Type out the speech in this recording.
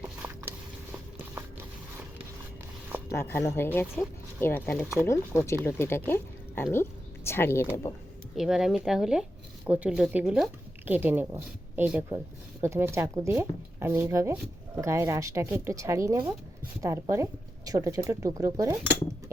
মাখানো হয়ে গেছে। এবার তাহলে চলুন কচুর লতিটাকে আমি ছাড়িয়ে নেব। এবার আমি তাহলে কচুর লতিগুলো কেটে নেব। এই দেখুন, প্রথমে চাকু দিয়ে আমি এইভাবে গায়ের আঁশটাকে একটু ছাড়িয়ে নেব, তারপরে ছোট ছোট টুকরো করে।